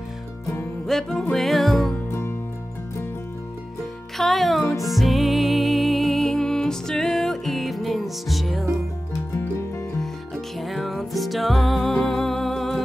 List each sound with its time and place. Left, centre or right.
0.8 s music: centre
2.0 s music: left
4.2 s music: centre
9.9 s music: centre